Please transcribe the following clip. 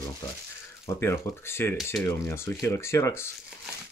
Так. Во-первых, вот серия у меня Suehiro Xerox.